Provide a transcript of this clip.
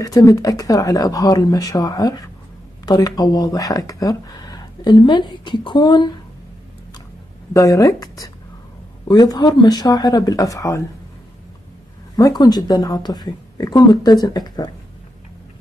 يعتمد أكثر على إظهار المشاعر بطريقة واضحة أكثر. الملك يكون direct ويظهر مشاعره بالأفعال، ما يكون جدا عاطفي، يكون متزن أكثر.